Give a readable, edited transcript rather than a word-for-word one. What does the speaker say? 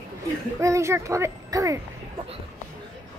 Really, Shark Puppet? Come here.